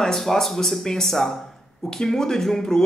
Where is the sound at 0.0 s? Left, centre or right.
Centre.